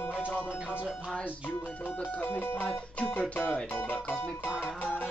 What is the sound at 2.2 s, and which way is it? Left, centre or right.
Music, left.